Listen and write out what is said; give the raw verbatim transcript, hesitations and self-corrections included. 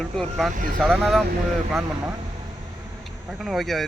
சொல்லிட்டு ஒரு பிளான். இது சடனாக தான் பிளான் பண்ணோம். டக்குன்னு ஓகே.